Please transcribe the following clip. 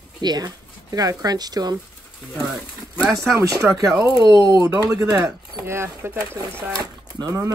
Yeah, they got a crunch to them. All right. Last time we struck out. Oh, don't look at that. Yeah, put that to the side. No, no, no.